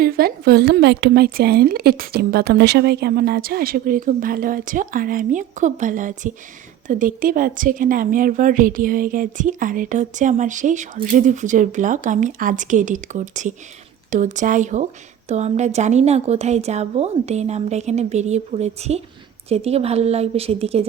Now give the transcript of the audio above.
Everyone, welcome back to my channel, it's Rimpa. তোমরা সবাই কেমন আছো? আশা করি খুব ভালো আছো, আর আমিও খুব ভালো আছি। তো দেখতেই পাচ্ছ এখানে আমি আর বর রেডি হয়ে গেছি। আর এটা হচ্ছে আমার সেই সরস্বতী পুজোর ব্লগ, আমি আজকে এডিট করছি। তো যাই হোক, তো আমরা জানি না কোথায় যাব, দেন আমরা এখানে বেরিয়ে পড়েছি, যেদিকে ভালো লাগবে সেদিকে।